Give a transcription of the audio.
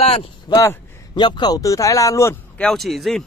Lan, vâng, nhập khẩu từ Thái Lan luôn, keo chỉ zin.